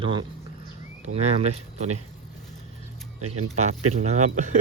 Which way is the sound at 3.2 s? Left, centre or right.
Right.